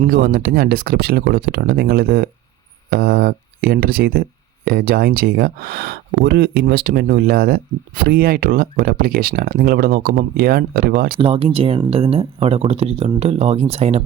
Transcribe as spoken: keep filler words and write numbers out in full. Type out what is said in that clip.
Link വന്നിട്ട് ഞാൻ ഡിസ്ക്രിപ്ഷനിൽ കൊടുത്തിട്ടുണ്ട്. നിങ്ങളിത് എന്റർ ചെയ്ത് ജോയിൻ ചെയ്യുക. ഒരു ഇൻവെസ്റ്റ്മെൻറ്റും ഇല്ലാതെ ഫ്രീ ആയിട്ടുള്ള ഒരു ആപ്ലിക്കേഷനാണ്. നിങ്ങളിവിടെ നോക്കുമ്പം earn rewards, login ചെയ്യേണ്ടതിന് അവിടെ കൊടുത്തിട്ടുണ്ട്, login, sign up.